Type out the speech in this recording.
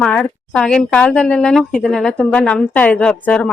ಆಗಿನ ಕಾಲದಲ್ಲೆಲ್ಲಾನು ಇದನ್ನೆಲ್ಲ ತುಂಬಾ ನಂಬ್ತಾ ಇದ್ರು, ಅಬ್ಸರ್ವ್.